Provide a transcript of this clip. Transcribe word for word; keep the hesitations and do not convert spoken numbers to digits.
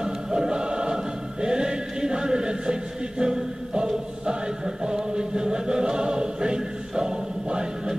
Hurrah! In eighteen sixty-two, both sides were falling to, and we'll all drink stone wine when